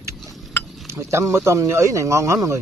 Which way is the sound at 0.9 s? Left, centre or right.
Right.